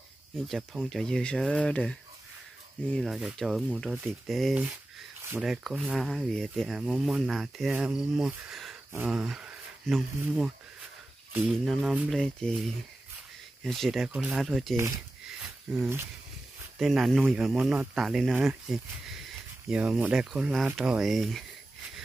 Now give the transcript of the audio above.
Như chập phong cho dư sớ được như là cho chỗ một đôi tỉ tê một đây có lá vì thì mua mua nà thế mua mua nông mua tí nó nóng lên chị giờ chị đây có lá thôi chị tên là nông giờ mua nó tả lên nữa chị giờ một đây có lá rồi.